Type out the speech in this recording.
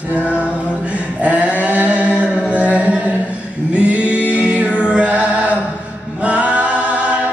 Down and let me wrap my